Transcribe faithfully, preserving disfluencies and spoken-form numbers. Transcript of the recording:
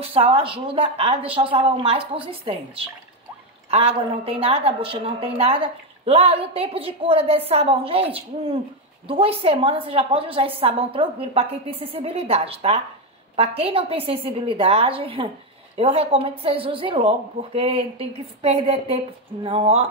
O sal ajuda a deixar o sabão mais consistente. A água não tem nada, a bucha não tem nada. Lá, e o tempo de cura desse sabão, gente, com duas semanas você já pode usar esse sabão tranquilo, para quem tem sensibilidade, tá? Para quem não tem sensibilidade, eu recomendo que vocês usem logo, porque não tem que perder tempo, não, ó.